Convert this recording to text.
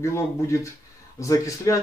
Белок будет закислять.